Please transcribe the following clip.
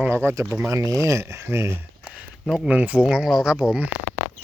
ของเราก็จะประมาณนี้นี่ นกหนึ่งฝูงของเราครับผม